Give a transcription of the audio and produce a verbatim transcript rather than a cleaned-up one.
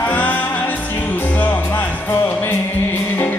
Nice, you so nice for me.